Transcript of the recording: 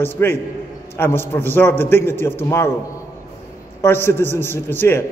First grade. I must preserve the dignity of tomorrow. Our citizenship is here.